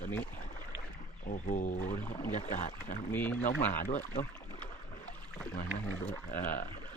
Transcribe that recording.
ตอนนี้ โอ้โหนะครับบรรยากาศนะครับมีน้องหมาด้วยเนาะ มานั่งด้วย